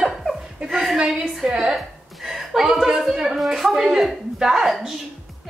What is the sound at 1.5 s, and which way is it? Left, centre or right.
Speech, right.